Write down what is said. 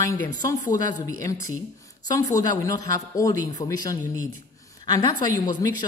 Them. Some folders will be empty. Some folder will not have all the information you need. And that's why you must make sure.